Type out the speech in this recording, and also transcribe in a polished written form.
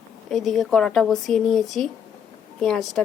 এইদিকে কড়াটা বসিয়ে নিয়েছি, পেঁয়াজটা।